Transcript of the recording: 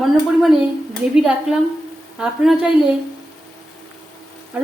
সামান্য পরিমাণে গ্রেভি রাখলাম, আপনারা চাইলে।